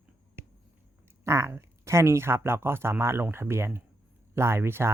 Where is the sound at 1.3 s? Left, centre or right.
Right.